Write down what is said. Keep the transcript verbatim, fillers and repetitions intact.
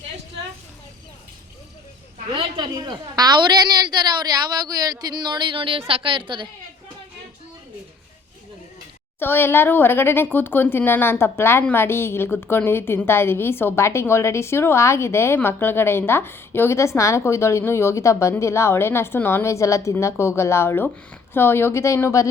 ಅವ್ರೇನು ಹೇಳ್ತಾರೆ? ಅವ್ರು ಯಾವಾಗೂ ಹೇಳ್ ತಿಂದು ನೋಡಿ ನೋಡಿ ಸಾಕ ಇರ್ತದೆ. ಸೊ ಎಲ್ಲರೂ ಹೊರಗಡೆನೆ ಕೂತ್ಕೊಂಡು ತಿನ್ನೋಣ ಅಂತ ಪ್ಲ್ಯಾನ್ ಮಾಡಿ ಈಗ ಇಲ್ಲಿ ಕೂತ್ಕೊಂಡು ತಿಂತಾ ಇದ್ದೀವಿ. So batting already ಶುರು ಆಗಿದೆ ಮಕ್ಕಳ ಕಡೆಯಿಂದ. ಯೋಗಿತಾ ಸ್ನಾನಕ್ಕೆ ಹೋಗಿದ್ದವಳು, ಇನ್ನೂ ಯೋಗಿತಾ ಬಂದಿಲ್ಲ. ಅವಳೇನು ಅಷ್ಟು ನಾನ್ ವೆಜ್ ಎಲ್ಲ ತಿನ್ನಕ್ಕೆ ಹೋಗಲ್ಲ ಅವಳು. ಸೊ ಯೋಗಿತಾ ಇನ್ನೂ ಬರಲಿ.